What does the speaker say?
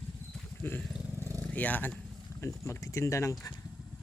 Ayan. Magtitinda ng